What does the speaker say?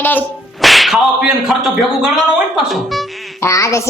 ખાવા પીવાનો ખર્ચો ભેગું ગણવાનો હોય ને પાછો. આજે.